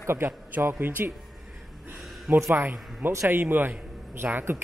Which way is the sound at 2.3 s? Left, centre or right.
Right.